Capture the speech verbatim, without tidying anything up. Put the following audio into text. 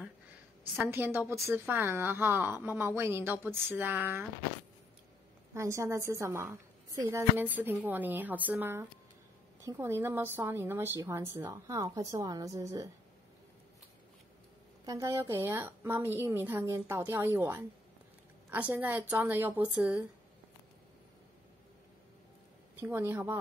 三天都不吃饭了哈，妈妈喂你都不吃啊。那你现在在吃什么？自己在这边吃苹果泥，好吃吗？苹果泥那么酸，你那么喜欢吃哦？哈，快吃完了是不是？刚刚又给妈咪玉米汤给你倒掉一碗，啊，现在装的又不吃。苹果泥好不好？